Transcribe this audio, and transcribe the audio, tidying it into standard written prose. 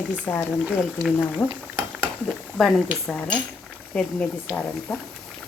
ಸಾರು ಅಂತ ಹೇಳ್ತೀವಿ ನಾವು. ಇದು ಬಾಣಂತಿ ಸಾರು, ಪೆದ್ಮೆದಿ ಸಾರು ಅಂತ.